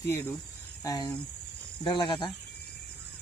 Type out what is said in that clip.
Dude, and डर लगा था।